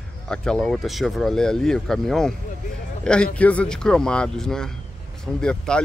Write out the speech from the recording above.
Aquela outra Chevrolet ali, o caminhão, é a riqueza de cromados, né? São detalhes.